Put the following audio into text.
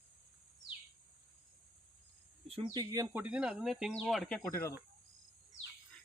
ಶುಂಠಿಗೆ ಏನು ಕೊಟ್ಟಿದ್ದೀನಿ ಅದನ್ನೇ ತೆಂಗು ಅಡಿಕೆ ಕೊಟ್ಟಿರೋದು.